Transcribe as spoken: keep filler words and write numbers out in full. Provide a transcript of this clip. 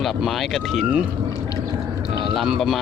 หรับไม้กระถิน อ่าลำประมาณ